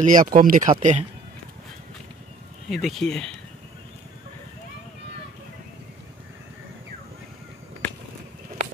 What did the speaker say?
चलिए आपको हम दिखाते हैं। ये देखिए।